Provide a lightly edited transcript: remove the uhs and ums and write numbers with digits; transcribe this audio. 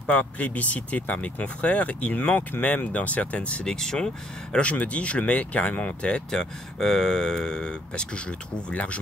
Pas plébiscité par mes confrères, il manque même dans certaines sélections. Alors je me dis, je le mets carrément en tête parce que je le trouve largement.